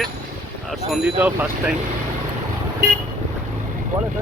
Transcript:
R সন্দীপদাও first time.